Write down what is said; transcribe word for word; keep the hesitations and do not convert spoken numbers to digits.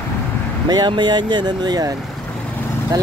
Maya-maya niyan, ano yan?